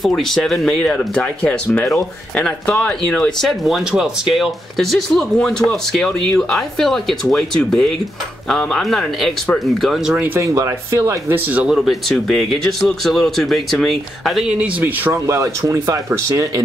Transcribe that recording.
47 made out of die-cast metal, and I thought, you know, it said 1/12 scale. Does this look 1/12 scale to you? I feel like it's way too big. I'm not an expert in guns or anything, but I feel like this is a little bit too big. It just looks a little too big to me. I think it needs to be shrunk by like 25%, and